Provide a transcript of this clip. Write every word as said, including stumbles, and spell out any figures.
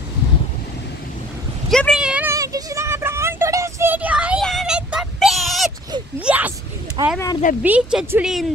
On today's video, I am at the beach. Yes, I am at the beach actually. In